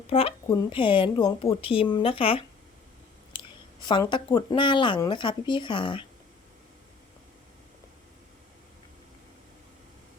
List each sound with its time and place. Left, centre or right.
0.1 s speech: left
3.3 s a sound: centre
4.4 s speech: centre